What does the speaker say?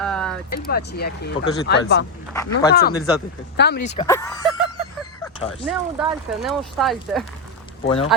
Ельба чи як її там? Альба. Покажіть пальцем. Пальцем Ну, там, нельзя тикати. Там річка. Не удальте, не уштальте. Понял?